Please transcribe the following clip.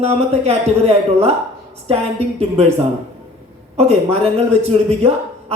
മൂന്നാമത്തെ കാറ്റഗറി ആയിട്ടുള്ള standing timbers ആണ്. ഓക്കെ, മരങ്ങൾ വെച്ച് പിടിപ്പിക്കുക.